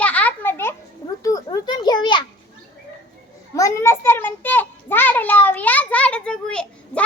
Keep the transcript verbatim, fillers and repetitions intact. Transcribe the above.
आतमध्ये ऋतू रुतून घेऊया. म्हणूनच तर म्हणते, झाड लावूया, झाड जगूया.